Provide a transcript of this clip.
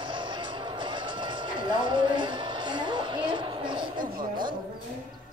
Hello. Can I help you? Can I get the gel overlay?